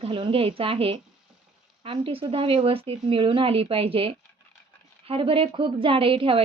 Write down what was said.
घालून घ्यायचं आहे. आमटीसुद्धा व्यवस्थित मिळून आली पाहिजे. हरभरे खूप जाडही ठेवायचे.